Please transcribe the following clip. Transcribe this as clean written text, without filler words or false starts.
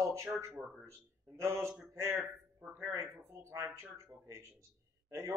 All church workers and those preparing for full-time church vocations, that your